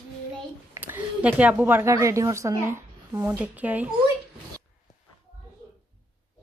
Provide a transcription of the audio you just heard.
দেখি আব্বু burger ready করছইন নি, মু দেখি আই।